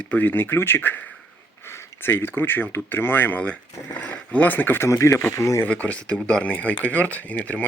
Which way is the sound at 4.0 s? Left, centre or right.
Centre.